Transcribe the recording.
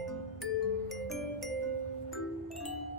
(no speech)